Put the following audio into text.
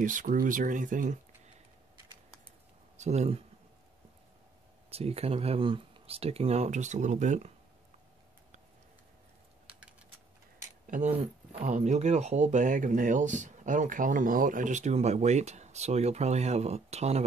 Screws or anything. So then, so you kind of have them sticking out just a little bit. And then you'll get a whole bag of nails. I don't count them out, I just do them by weight. So you'll probably have a ton of